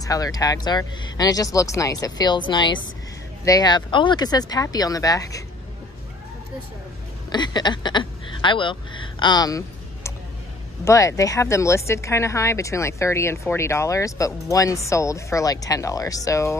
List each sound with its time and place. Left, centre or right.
0.0 s speech: centre
7.2 s speech: centre